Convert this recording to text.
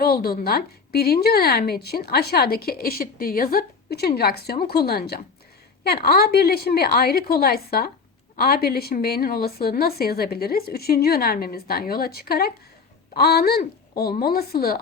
Olduğundan birinci önerme için aşağıdaki eşitliği yazıp üçüncü aksiyomu kullanacağım. Yani A birleşim B ayrık olaysa A birleşim B'nin olasılığını nasıl yazabiliriz? Üçüncü önermemizden yola çıkarak A'nın olma olasılığı.